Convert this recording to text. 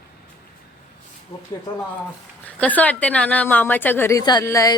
Okay, चला. कसं वाटतंय नाना, मामाच्या घरी चाललाय?